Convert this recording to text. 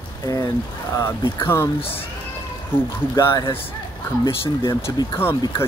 And becomes who God has commissioned them to become, because